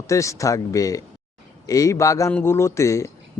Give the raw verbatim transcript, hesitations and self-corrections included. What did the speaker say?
সতেজ থাকবে। এই বাগানগুলোতে।